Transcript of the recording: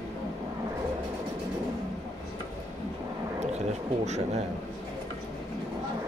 Look at this Porsche now.